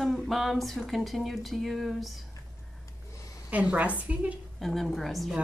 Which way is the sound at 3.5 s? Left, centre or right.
Centre.